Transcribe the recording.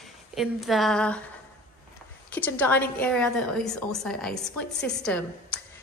In the kitchen dining area, there is also a split system.